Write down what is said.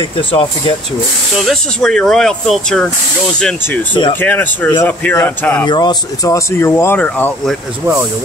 Take this off to get to it. So this is where your oil filter goes into. So the canister is up here on top. And it's also your water outlet as well. Your